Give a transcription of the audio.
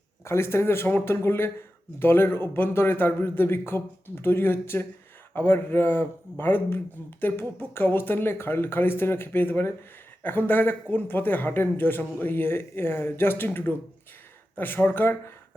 খালিস্তানিদের সমর্থন করলে দলের অভ্যন্তরে তার বিরুদ্ধে বিক্ষোভ তৈরি হচ্ছে। আবার ভারতের পক্ষে অবস্থান নিলে খালিস্তানিরা খেপে যেতে পারে। এখন দেখা যাক কোন পথে হাঁটেন জাস্টিন ট্রুডো। তার সরকার।